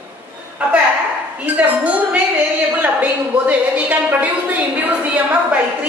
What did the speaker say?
அப்ப இந்த மூணுமே வேரியபிள் அப்படிங்கும்போது we can produce the induced EMF by three.